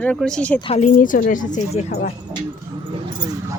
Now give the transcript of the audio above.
Order করেছি, সেই থালি নিয়ে চলে এসেছে, এই যে খাবার।